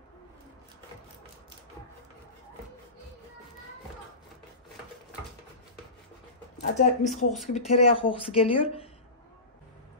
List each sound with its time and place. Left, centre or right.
6.6 s a woman's voice: left